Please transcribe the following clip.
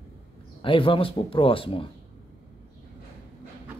Aí vamos pro próximo, ó.